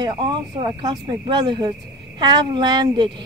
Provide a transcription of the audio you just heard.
Also, our cosmic brotherhoods have landed.